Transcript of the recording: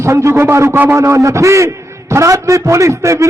સંજોગોમાં રોકાવાના નથી. થરાદની પોલીસને.